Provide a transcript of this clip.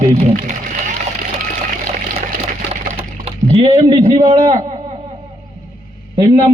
દઈશું. જીએમડીસી વાળા એમના.